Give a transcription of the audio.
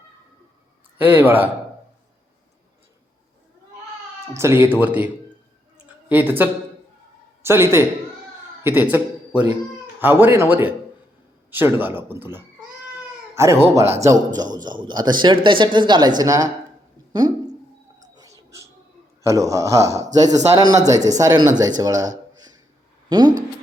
ए बाळा, चल ये तू वरती ये इथे, चल चल इथे इथे चल वर ये. हा वर ये ना, वर ये. शर्ट घालू आपण तुला. अरे हो बाळा, जाऊ जाऊ जाऊ जाऊ. आता शर्ट त्याच्यातच घालायचं ना. हं? हॅलो, हा हा हा, जायचं, साऱ्यांनाच जायचं, साऱ्यांनाच जायचं बाळा. हं?